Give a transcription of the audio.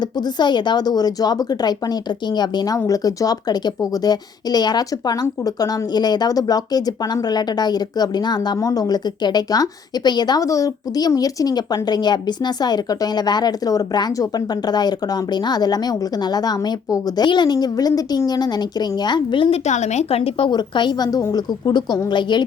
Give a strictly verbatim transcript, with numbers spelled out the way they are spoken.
புதுசாக ஏதாவது ஒரு ஜாபுக்கு ட்ரை பண்ணிட்டு இருக்கீங்க அப்படின்னா உங்களுக்கு ஜாப் கிடைக்க போகுது. இல்லை யாராச்சும் பணம் கொடுக்கணும், இல்லை ஏதாவது பிளாக்கேஜ் பணம் ரிலேட்டடாக இருக்குது அப்படின்னா அந்த அமௌண்ட் உங்களுக்கு கிடைக்கும். இப்போ ஏதாவது ஒரு புதிய முயற்சி நீங்கள் பண்ணுறீங்க, பிஸ்னஸாக இருக்கட்டும், இல்லை வேறு இடத்துல ஒரு பிரான்ச் ஓப்பன் பண்ணுறதா இருக்கட்டும் அப்படின்னா அது எல்லாமே உங்களுக்கு நல்லா தான் அமைய போகுது. கீழே நீங்கள் விழுந்துட்டீங்கன்னு நினைக்கிறீங்க, விழுந்துட்டாலுமே கண்டிப்பாக ஒரு கை வந்து உங்களுக்கு கொடுக்கும், உங்களை எழுப்பி.